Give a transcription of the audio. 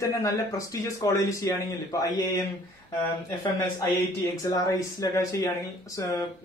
തന്നെ നല്ല പ്രസ്റ്റീജിയസ് കോളേജിൽ ചെയ്യുകയാണെങ്കിൽ, ഇപ്പൊ IIM, FMS, IIT, XLRIസിലൊക്കെ ചെയ്യുകയാണെങ്കിൽ.